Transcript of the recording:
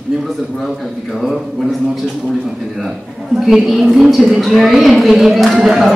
Miembros del jurado calificador, buenas noches, público en general. Good evening to the jury and good evening to the public.